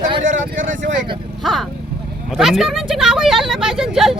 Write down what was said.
हा, राजकारणाची नावं यायला नाही पाहिजे. जल.